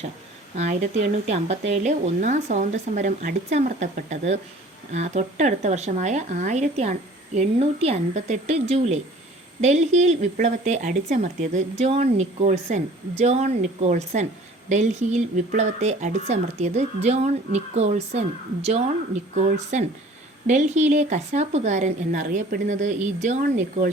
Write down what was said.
1857-ലെ ഒന്നാം സ്വാതന്ത്ര്യ സമരം അടിച്ചമർത്തപ്പെട്ടത് തൊട്ടടുത്ത വർഷമായ 1858 ജൂലൈ. ഡൽഹിയിൽ വിപ്ലവത്തെ അടിച്ചമർത്തിയത് ജോൺ നിക്കോൾസൺ. John Nicholson. ഡൽഹിയിൽ വിപ്ലവത്തെ അടിച്ചമർത്തിയത് ജോൺ നിക്കോൾസൺ. John Nicholson. ഡൽഹിയിലെ കശാപ്പുകാരൻ എന്നറിയപ്പെടുന്നത് ഈ ജോൺ.